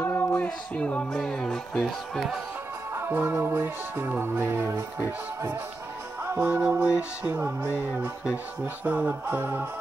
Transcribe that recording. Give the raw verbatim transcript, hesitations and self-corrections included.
Wanna wish you a Merry Christmas. Wanna wish you a Merry Christmas. Wanna wish you a Merry Christmas from the bottom.